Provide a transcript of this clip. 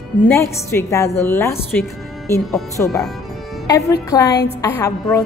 Next week, that's the last week in October. Every client I have brought